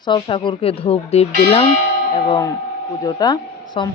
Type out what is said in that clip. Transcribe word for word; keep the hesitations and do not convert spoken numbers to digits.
সব ঠাকুরকে ধূপ দীপ দিলাম এবং পুজোটা।